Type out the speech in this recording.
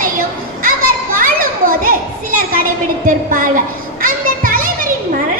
அவர் வாழும்போது சிலர் கடைபிடித்திருப்பார்கள். அந்த தலைவரின் மரண.